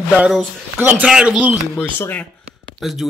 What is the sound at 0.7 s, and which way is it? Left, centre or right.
Speech, right.